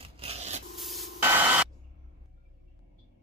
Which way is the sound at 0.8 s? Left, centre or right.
Centre.